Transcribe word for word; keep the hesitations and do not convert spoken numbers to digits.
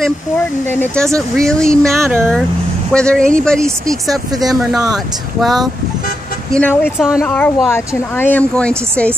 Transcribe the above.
Important, and it doesn't really matter whether anybody speaks up for them or not. Well, you know, it's on our watch, and I am going to say